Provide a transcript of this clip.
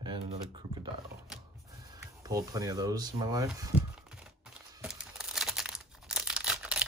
And another Krookodile. Pulled plenty of those in my life.